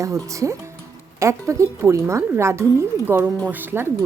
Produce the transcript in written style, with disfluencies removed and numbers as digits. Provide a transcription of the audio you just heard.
হচ্ছে 1 প্যাকেট পরিমাণ রাঁধুনির গরম মশলার গুঁড়ো।